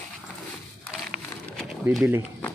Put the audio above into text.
Bibili.